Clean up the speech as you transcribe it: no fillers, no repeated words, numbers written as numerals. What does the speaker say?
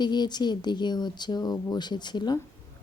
গিয়েছি, এদিকে হচ্ছে ও বসেছিল।